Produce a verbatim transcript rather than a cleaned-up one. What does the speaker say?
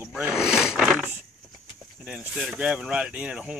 The bread loose, and then instead of grabbing right at the end of the horn,